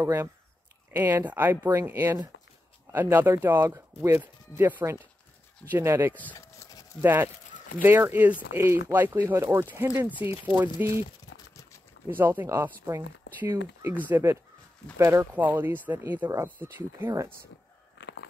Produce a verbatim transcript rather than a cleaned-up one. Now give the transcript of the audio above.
Program and I bring in another dog with different genetics, that there is a likelihood or tendency for the resulting offspring to exhibit better qualities than either of the two parents.